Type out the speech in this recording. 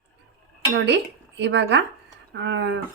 ನೋಡಿ, ಇವಾಗ.